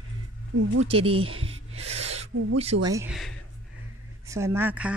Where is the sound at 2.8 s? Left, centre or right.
Centre.